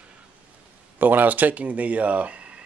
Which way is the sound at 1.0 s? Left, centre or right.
Right.